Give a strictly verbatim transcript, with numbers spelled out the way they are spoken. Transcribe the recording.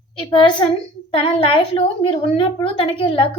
ఈ పర్సన్ తన లైఫ్లో మీరు ఉన్నప్పుడు తనకి లక్.